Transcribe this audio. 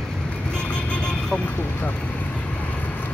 Không tụ tập.